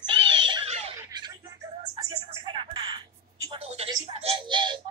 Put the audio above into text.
Muy bien, todos, así es como se juega. Y cuando.